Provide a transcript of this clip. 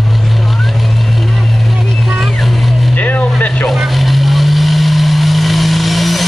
Dale Mitchell.